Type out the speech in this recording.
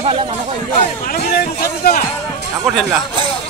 আকৌ ঠেলা।